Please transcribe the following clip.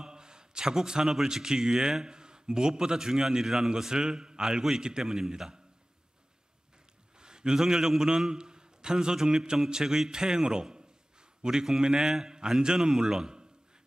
자국 산업을 지키기 위해 무엇보다 중요한 일이라는 것을 알고 있기 때문입니다. 윤석열 정부는 탄소 중립 정책의 퇴행으로 우리 국민의 안전은 물론